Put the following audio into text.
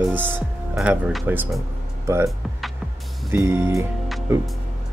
I have a replacement, but the